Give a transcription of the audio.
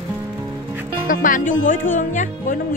Các bạn dùng vôi thường nhé, vôi nông.